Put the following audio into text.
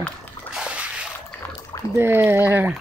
There.